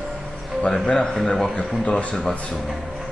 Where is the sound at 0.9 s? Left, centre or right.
Centre.